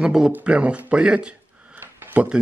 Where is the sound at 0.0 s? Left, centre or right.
Centre.